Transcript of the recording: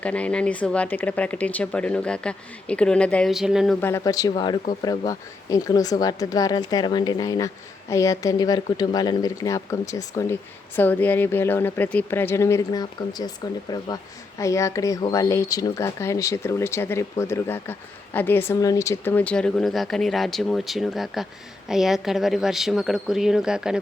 నాయన. నీ సువార్త ఇక్కడ ప్రకటించబడునుగాక. ఇక్కడ ఉన్న దైవజనులను బలపరిచి వాడుకో ప్రభువా. ఇంక నువ్వు సువార్త ద్వారాలు తెరవండి నాయన. అయ్యా తండ్రి, వారి కుటుంబాలను మీరు జ్ఞాపకం చేసుకోండి. సౌదీ అరేబియాలో ఉన్న ప్రతి ప్రజను మీరు జ్ఞాపకం చేసుకోండి ప్రభువా. అయ్యా, అక్కడ యెహోవా లేచునుగాక, ఆయన శత్రువులు చెదరిపోదురుగాక. ఆ దేశంలో నీ చిత్తము జరుగునుగాక, నీ రాజ్యము వచ్చునుగాక. అయ్యా, కడవరి వర్షం అక్కడ కురియునుగాక.